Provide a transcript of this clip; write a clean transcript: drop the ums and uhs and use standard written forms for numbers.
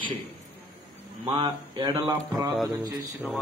మా ఎడల ప్రార్థన చేసిన.